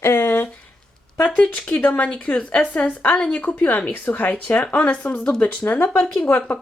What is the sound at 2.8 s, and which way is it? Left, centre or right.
Speech, left.